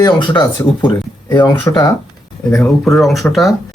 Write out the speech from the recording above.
এই অংশটা আছে উপরে, এই অংশটা, এই দেখেন উপরের অংশটা।